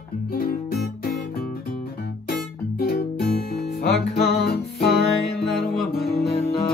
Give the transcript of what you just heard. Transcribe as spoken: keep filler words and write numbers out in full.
If I can't find that woman, then